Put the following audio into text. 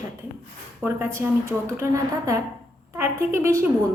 সাথে। ওর কাছে আমি যতটা না দাদা, তার থেকে বেশি বন্ধু।